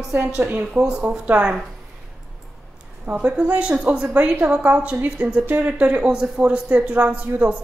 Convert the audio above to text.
Center in course of time. Populations of the Baitovo culture lived in the territory of the forest steppe Trans-Urals.